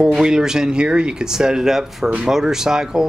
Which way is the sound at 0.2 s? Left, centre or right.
Centre.